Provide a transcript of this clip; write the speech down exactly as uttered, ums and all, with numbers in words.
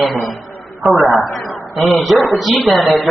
တယ်ဟုတ်လား။အင်းရုပ်အကျည်းတန်တယ်။